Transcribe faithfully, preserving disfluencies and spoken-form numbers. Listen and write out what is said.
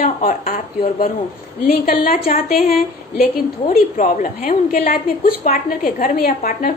और आपकी ओर बढ़ूं। निकलना चाहते हैं लेकिन थोड़ी प्रॉब्लम है उनके लाइफ में। कुछ पार्टनर के घर में या पार्टनर।